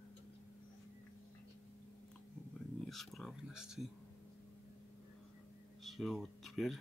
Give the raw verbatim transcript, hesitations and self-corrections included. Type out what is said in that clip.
Неисправностей. Все, вот теперь.